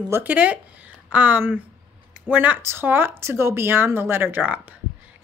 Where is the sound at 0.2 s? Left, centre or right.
Right.